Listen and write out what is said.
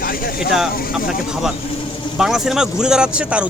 এটা আপনাকে ভাবাবে। বাংলা সিনেমা ঘুরে দাঁড়াচ্ছে তার।